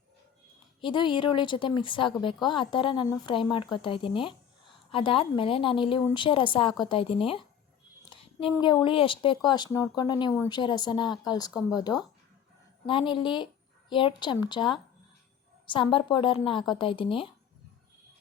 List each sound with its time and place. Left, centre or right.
0.8 s speech: centre